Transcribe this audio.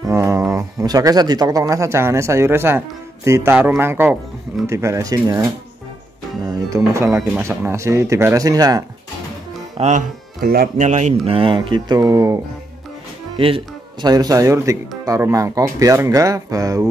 Oh, musake sa ditok-tok nasa jangannya sayurnya sa ditaruh mangkok, diberesin ya. Nah, itu Musa lagi masak nasi, diberesin sa. Ah, gelap nyalain. Nah, gitu. Ini sayur-sayur ditaruh mangkok biar enggak bau.